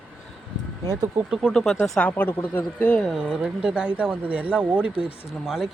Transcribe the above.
நேற்று கூப்பிட்டு கூப்பிட்டு பார்த்தா சாப்பாடு கொடுக்கறதுக்கு 2 நாய் தான் வந்தது. எல்லாம் ஓடி போயிடுச்சு இந்த மழைக்கு.